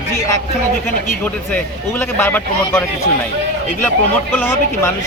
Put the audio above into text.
যে একখানে দুইখানে কি ঘটেছে ওগুলোকে বারবার প্রমোট করার কিছু নাই। এগুলো প্রমোট করলে হবে কি, মানুষ।